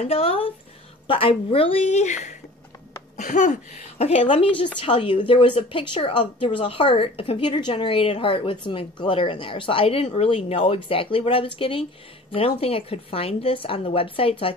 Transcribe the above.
Of, but I really, okay, let me just tell you, there was a picture of, there was a heart, a computer generated heart with some glitter in there. So I didn't really know exactly what I was getting. I don't think I could find this on the website, so I